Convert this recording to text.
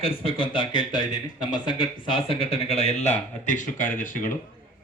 ಸಹಕರಿಸಬೇಕು ಅಂತ ಕೇಳ್ತಾ ಇದ್ದೀನಿ ನಮ್ಮ ಸಹ ಸಂಘಟನೆಗಳ ಎಲ್ಲ ಅಧ್ಯಕ್ಷರು, ಕಾರ್ಯದರ್ಶಿಗಳು.